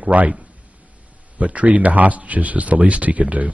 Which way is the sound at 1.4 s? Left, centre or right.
Right.